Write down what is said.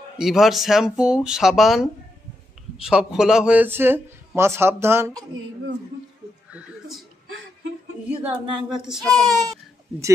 ইভার shampoo সাবান সব খোলা হয়েছে, মা সাবধান। যে।